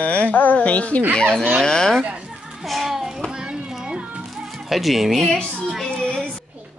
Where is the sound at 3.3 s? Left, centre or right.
Centre.